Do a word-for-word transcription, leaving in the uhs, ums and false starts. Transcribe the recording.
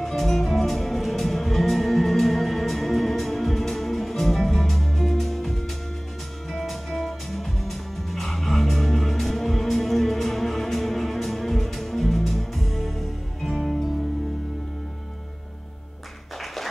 (no speech)